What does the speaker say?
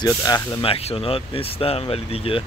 زیاد اهل مکدونالد نیستم، ولی دیگه.